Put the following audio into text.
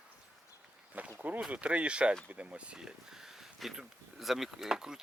На кукурузу 3,6 будемо сіяти. І тут.